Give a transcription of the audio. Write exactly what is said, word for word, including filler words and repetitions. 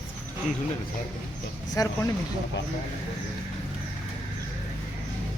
Sir, కొండి మీరు.